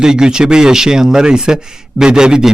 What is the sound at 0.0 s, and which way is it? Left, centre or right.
Speech, centre.